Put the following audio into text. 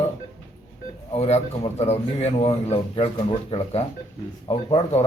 ಅವ್ರು ಯಾಕೆ ಬರ್ತಾರೆ? ಅವ್ರು ನೀವೇನು ಹೋಗಂಗಿಲ್ಲ ಅವ್ರು ಕೇಳ್ಕೊಂಡು ಓಟ್ ಕೇಳಕ್ಕ. ಅವ್ರ ಪಾಡ್ಕ ಅವ್ರು.